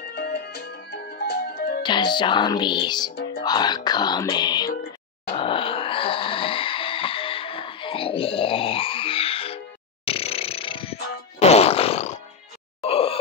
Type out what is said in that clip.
The zombies are coming.